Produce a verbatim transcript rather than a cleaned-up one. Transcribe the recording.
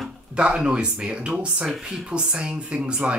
That annoys me. And also people saying things like,